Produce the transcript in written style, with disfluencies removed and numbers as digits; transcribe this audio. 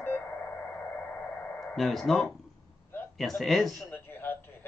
No, it's not. Yes, it is.